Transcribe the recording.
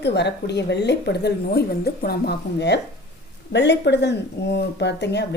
வரக்கூடிய வெள்ளைப்படுதல் நோய் வந்து குணமாகுங்க. வெள்ளைப்படுதல் பார்த்தீங்க.